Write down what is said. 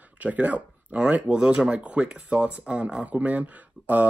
Check it out. All right, well, those are my quick thoughts on Aquaman.